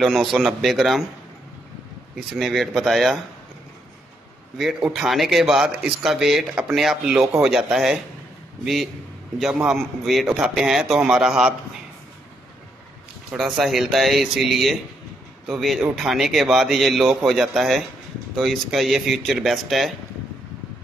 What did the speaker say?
990 ग्राम इसने वेट बताया। वेट उठाने के बाद इसका वेट अपने आप लॉक हो जाता है। भी जब हम वेट उठाते हैं तो हमारा हाथ थोड़ा सा हिलता है, इसीलिए तो वेट उठाने के बाद ये लॉक हो जाता है। तो इसका ये फीचर बेस्ट है।